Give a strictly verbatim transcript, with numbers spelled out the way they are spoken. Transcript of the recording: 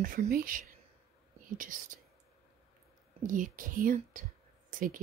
Information. You just, you can't figure.